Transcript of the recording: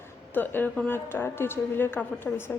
তো এরকম একটা টি টেবিলের কাপড়টা বিছাই।